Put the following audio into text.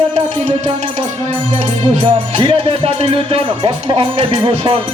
ত্রিলোচন বস্ময়ঙ্গে বিভূষণ। শিরে জটা ত্রিলোচন ভস্ম অঙ্গে বিভূষণ।